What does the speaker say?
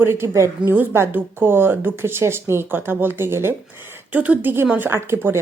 একটি bad news বা দুঃখের শেষ নেই কথা বলতে গেলে। চতুর্দিকে মানুষ আটকে পড়ে।